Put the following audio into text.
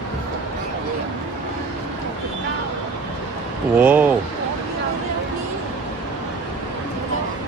โว้